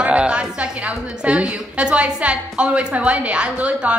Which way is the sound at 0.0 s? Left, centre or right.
Centre.